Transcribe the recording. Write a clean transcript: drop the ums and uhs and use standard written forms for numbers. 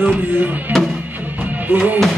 You. Oh.